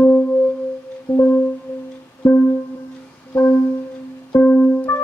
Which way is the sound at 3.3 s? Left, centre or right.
Centre.